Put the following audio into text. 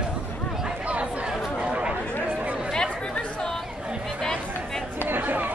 That's River Song, and that's.